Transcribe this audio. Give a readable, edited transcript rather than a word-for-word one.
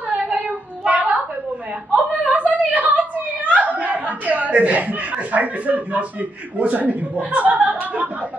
兩個要互話咯。佢報未啊？我咪話新年賀詞啊！你睇住新年賀詞，估新年賀詞。